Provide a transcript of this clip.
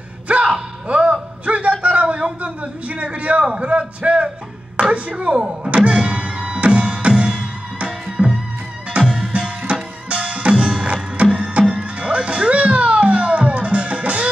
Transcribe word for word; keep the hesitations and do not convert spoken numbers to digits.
자, 어, 줄자 따라고 용돈도 주시네 그려. 그렇지. 으시구. 어시구.